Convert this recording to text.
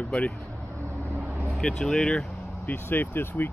Everybody. Catch you later. Be safe this week.